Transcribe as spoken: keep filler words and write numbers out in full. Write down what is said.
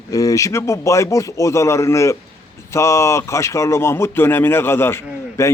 Ee, şimdi bu Bayburt odalarını ta Kaşgarlı Mahmut dönemine kadar Evet. ben